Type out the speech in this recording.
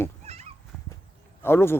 เอาลูก